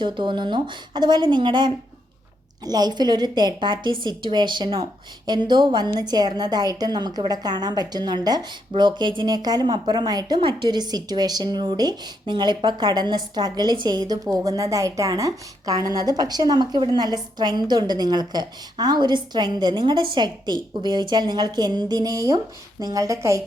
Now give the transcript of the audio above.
തോന്നുന്നു. അതുപോലെ നിങ്ങളുടെ ലൈഫിലൊരു തേർഡ് പാർട്ടി സിറ്റുവേഷനോ എന്തോ വന്ന് ചേർന്നതായിട്ട് നമുക്കിവിടെ കാണാൻ പറ്റുന്നുണ്ട്. ബ്ലോക്കേജിനേക്കാളും അപ്പുറമായിട്ട് മറ്റൊരു സിറ്റുവേഷനിലൂടെ നിങ്ങളിപ്പോൾ കടന്ന് സ്ട്രഗിൾ ചെയ്തു പോകുന്നതായിട്ടാണ് കാണുന്നത്. പക്ഷേ നമുക്കിവിടെ നല്ല സ്ട്രെങ്ത് ഉണ്ട്. നിങ്ങൾക്ക് ആ ഒരു സ്ട്രെങ്ത്, നിങ്ങളുടെ ശക്തി ഉപയോഗിച്ചാൽ നിങ്ങൾക്ക് എന്തിനേയും നിങ്ങളുടെ കൈ